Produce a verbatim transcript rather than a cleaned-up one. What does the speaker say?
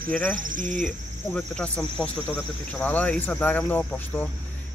Pire i uvek na čas sam posle toga prepričavala i sad naravno, pošto